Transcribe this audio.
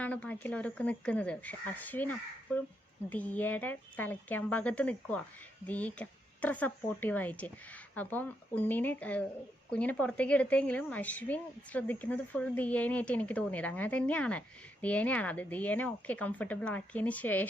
ബാക്കിയുള്ളവരൊക്കെ നിൽക്കുന്നത്. പക്ഷെ അശ്വിൻ അപ്പോഴും ദിയയുടെ തലയ്ക്കാൻ ഭാഗത്ത് നിൽക്കുക, ദിയയ്ക്ക് അത്ര സപ്പോർട്ടീവായിട്ട്. അപ്പം ഉണ്ണീനെ കുഞ്ഞിനെ പുറത്തേക്ക് എടുത്തെങ്കിലും അശ്വിൻ ശ്രദ്ധിക്കുന്നത് ഫുൾ ദിയേനെയായിട്ട് എനിക്ക് തോന്നിയത്. അങ്ങനെ തന്നെയാണ്, ദിയേനെയാണ് അത്. ദിയേനെ ഓക്കെ കംഫർട്ടബിൾ ആക്കിയതിന് ശേഷം.